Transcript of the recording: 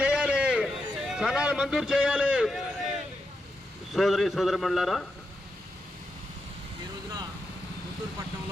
చేయాలి, స్థలాలు మంజూరు చేయాలి. సోదరి సోదరుమణులారా, ఈ రోజున గుంటూరు పట్టణంలో.